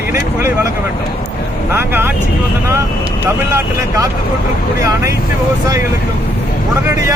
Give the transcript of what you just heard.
இணைப்புகளை வழங்க வேண்டும். நாங்க ஆட்சிக்கு வந்தோம்னா தமிழ்நாட்டில் காத்துக் கொண்டிருக்கக்கூடிய அனைத்து விவசாயிகளுக்கும் உடனடியாக.